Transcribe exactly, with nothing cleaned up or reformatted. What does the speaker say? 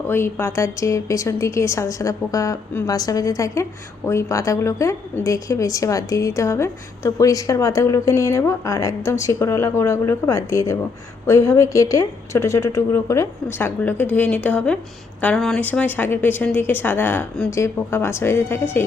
ওই পাতার যে পেছন দিকে সাদা সাদা পোকা বাসা বেঁধে থাকে, ওই পাতাগুলোকে দেখে বেছে বাদ দিয়ে দিতে হবে। তো পরিষ্কার পাতাগুলোকে নিয়ে নেব আর একদম শিকড়ওয়ালা গোড়াগুলোকে বাদ দিয়ে দেবো। ওইভাবে কেটে ছোটো ছোটো টুকরো করে শাকগুলোকে ধুয়ে নিতে হবে, কারণ অনেক সময় শাকের পেছন দিকে সাদা যে পোকা বাসা বেঁধে থাকে সেই।